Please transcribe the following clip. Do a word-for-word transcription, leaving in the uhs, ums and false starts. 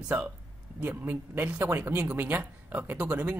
Dở. Điểm mình đây theo quan điểm cá nhân của mình nhá, ở cái tokenomics.